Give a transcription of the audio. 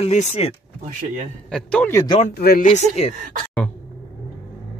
Release it. Oh shit, yeah. I told you don't release it.